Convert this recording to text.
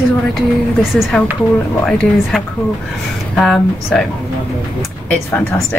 Is what I do, this is how cool, what I do is how cool. So it's fantastic.